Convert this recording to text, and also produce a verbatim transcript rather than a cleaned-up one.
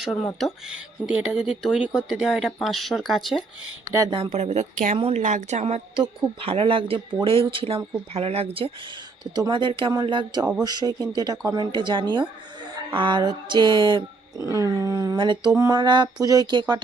মতো, কিন্তু এটা যদি তৈরি করতে দেওয়া হয় এটা পাঁচশোর কাছে এটার দাম পড়বে। তো কেমন লাগছে? আমার তো খুব ভালো লাগছে, পরেও ছিলাম, খুব ভালো লাগছে। তো তোমাদের কেমন লাগছে অবশ্যই কিন্তু এটা কমেন্টে জানিও। আর হচ্ছে মানে তোমরা পুজোয় কে কটা।